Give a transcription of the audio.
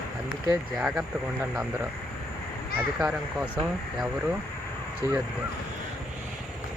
అందుకే జాగ్రత్తగా ఉండండి అందరూ. అధికారం కోసం ఎవరు చేయొద్దు.